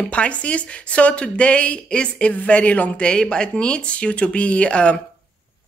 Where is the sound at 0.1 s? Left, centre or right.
Left.